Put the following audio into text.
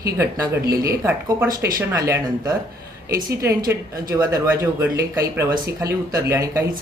ही घटना घडलेली आहे. घाटकोपर स्टेशन आल्यानंतर AC ट्रेनचे जेव्हा दरवाजे उघडले, काही प्रवासी खाली उतरले आणि काही